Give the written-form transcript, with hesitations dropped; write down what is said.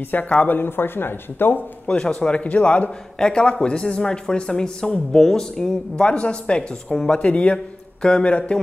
E se acaba ali no Fortnite. Então, vou deixar o celular aqui de lado. É aquela coisa, esses smartphones também são bons em vários aspectos, como bateria, câmera, tem um